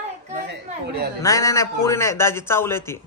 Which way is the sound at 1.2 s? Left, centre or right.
Centre.